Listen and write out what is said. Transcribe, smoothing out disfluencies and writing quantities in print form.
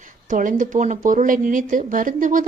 தொலைந்து போன பொருளை நினைத்து வருந்துவது.